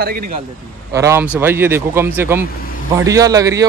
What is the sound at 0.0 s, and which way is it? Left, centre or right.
Speech, right.